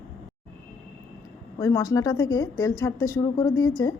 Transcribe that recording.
ওই মশলাটা থেকে তেল ছাড়তে শুরু করে দিয়েছে।